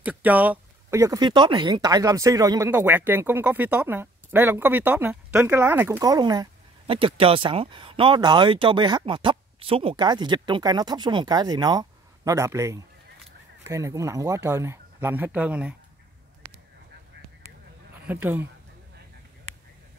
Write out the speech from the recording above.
Chực chờ. Bây giờ cái phi tốt này hiện tại làm si rồi nhưng mà chúng ta quẹt chèn cũng có phi tốt nè. Đây là cũng có phi tốt nè, trên cái lá này cũng có luôn nè. Nó chực chờ sẵn, nó đợi cho pH mà thấp xuống một cái thì dịch trong cây nó thấp xuống một cái thì nó đạp liền. Cây này cũng nặng quá trời nè, lành hết trơn rồi nè. Lành hết trơn.